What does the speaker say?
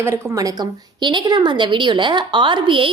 அனைவருக்கும் வணக்கம். இன்னைக்கு நம்ம அந்த வீடியோல ஆர்பிஐ.